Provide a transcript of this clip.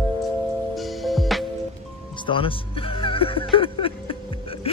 مستانس؟